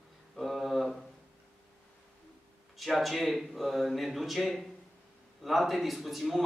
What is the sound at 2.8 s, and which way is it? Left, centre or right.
A man's voice, centre.